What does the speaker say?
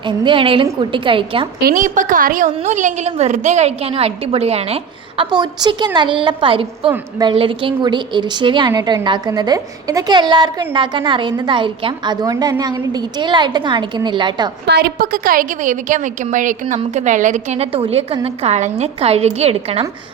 എന്ത് വേണേലും കൂട്ടി കഴിക്കാം. ഇനിയിപ്പോൾ കറി ഒന്നുമില്ലെങ്കിലും വെറുതെ കഴിക്കാനും അടിപൊളിയാണ്. അപ്പോൾ ഉച്ചയ്ക്ക് നല്ല പരിപ്പും വെള്ളരിക്കയും കൂടി എരിശ്ശേരിയാണ് കേട്ടോ ഉണ്ടാക്കുന്നത്. ഇതൊക്കെ എല്ലാവർക്കും ഉണ്ടാക്കാൻ അറിയുന്നതായിരിക്കാം, അതുകൊണ്ട് തന്നെ അങ്ങനെ ഡീറ്റെയിൽ ആയിട്ട് കാണിക്കുന്നില്ല കേട്ടോ. പരിപ്പൊക്കെ കഴുകി വേവിക്കാൻ വെക്കുമ്പോഴേക്കും നമുക്ക് വെള്ളരിക്കേന്റെ തൊലിയൊക്കെ ഒന്ന് കളഞ്ഞ് കഴുകി എടുക്കണം.